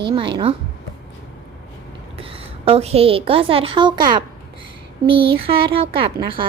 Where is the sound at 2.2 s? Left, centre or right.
Right.